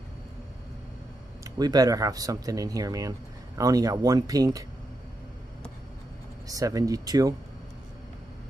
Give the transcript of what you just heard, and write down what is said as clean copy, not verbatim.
We better have something in here, man. I only got one pink. 72.